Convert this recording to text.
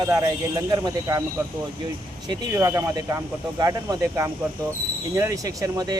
आहे, जे लंगरमध्ये काम करतो, जे शेती विभागामध्ये काम करतो, गार्डनमध्ये काम करतो, इंजिनिअरिंग सेक्शनमध्ये.